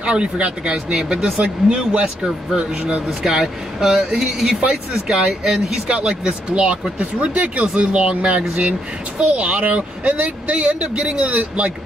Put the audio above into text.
I already forgot the guy's name, but this like new Wesker version of this guy. He fights this guy, and he's got like this Glock with this ridiculously long magazine. It's full auto, and they end up getting like